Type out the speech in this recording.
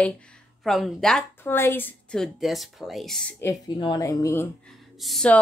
From that place to this place, if you know what I mean. So.